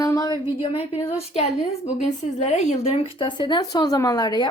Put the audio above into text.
Kanalıma ve videoma hepiniz hoş geldiniz. Bugün sizlere Yıldırım Kırtasiye'den son zamanlarda